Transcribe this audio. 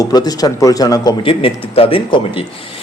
প্রতিষ্ঠান পরিচালনা কমিটির নেতৃত্বাধীন কমিটি।